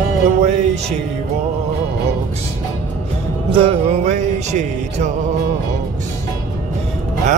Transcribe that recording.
The way she walks, the way she talks.